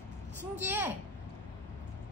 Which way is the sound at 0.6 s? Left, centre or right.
Centre.